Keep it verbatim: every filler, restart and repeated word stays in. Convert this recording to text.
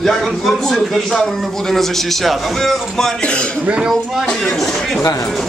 Як яку державу ми будемо захищати? А ви обманюєте. Ми не обманюємо.